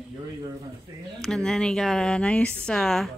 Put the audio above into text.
And then he got a nice